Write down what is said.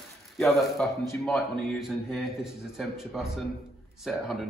The other buttons you might want to use in here, this is a temperature button, set at 100.